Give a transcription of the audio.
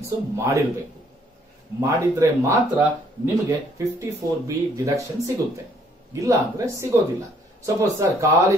ಮಾಡಿರ್ಬೇಕು. ಮಾಡಿದ್ರೆ ಮಾತ್ರ ನಿಮಗೆ 54B deduction ಸಿಗುತ್ತೆ, ಇಲ್ಲ ಅಂದ್ರೆ ಸಿಗೋದಿಲ್ಲ. ಸಪೋಸ್ ಸರ್ ಖಾಲಿ.